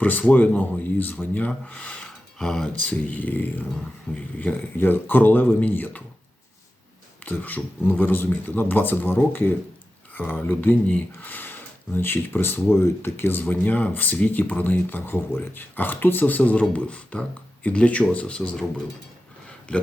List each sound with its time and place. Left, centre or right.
0.0 s speech: left
2.4 s speech: centre
2.7 s speech: left
4.1 s speech: centre
4.8 s speech: left
7.3 s speech: left
13.4 s speech: left